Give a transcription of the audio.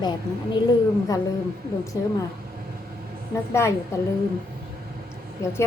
แบบนึงอันนี้ลืมค่ะลืมซื้อมา นึกได้อยู่แต่ลืม เดี๋ยวเที่ยว